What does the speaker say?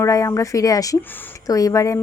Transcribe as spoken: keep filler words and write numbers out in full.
আমরা ফিরে আসি। তো এবারে আমি।